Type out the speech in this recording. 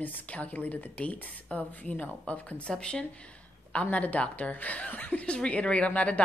Miscalculated the dates of, you know, of conception. I'm not a doctor. Let me just reiterate, I'm not a doctor.